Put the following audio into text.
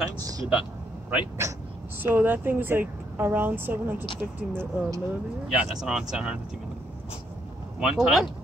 Times, you're done, right? So that thing is like around 750 milliliters? Yeah, that's around 750 milliliters. One time.